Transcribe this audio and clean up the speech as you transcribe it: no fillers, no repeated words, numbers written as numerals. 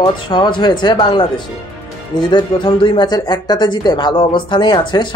পথ সহজ হয়েছে বাংলাদেশে। নিজেদের প্রথম দুই ম্যাচের একটাতে জিতে ভালো অবস্থানেই আছে।